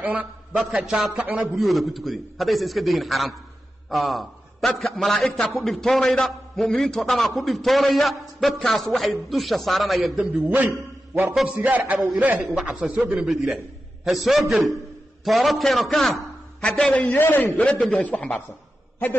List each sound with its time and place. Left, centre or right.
0.0 s a man's voice: right
1.5 s a man's voice: centre
10.4 s a man's voice: right
12.4 s a man's voice: centre
16.9 s a man's voice: left